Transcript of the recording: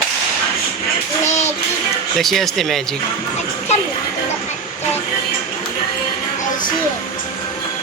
Magic. कशी असते magic? अशी आहे.